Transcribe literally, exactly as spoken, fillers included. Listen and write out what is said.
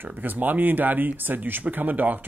Because mommy and daddy said you should become a doctor.